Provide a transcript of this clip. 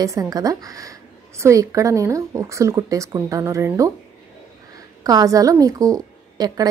వేసాం కదా. సో ఇక్కడ నేను ఉక్సులు కుట్టేసుకుంటాను రెండు. కాజాలో మీకు ఎక్కడ.